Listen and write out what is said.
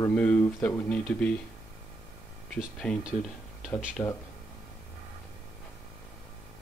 Removed that would need to be just painted, touched up.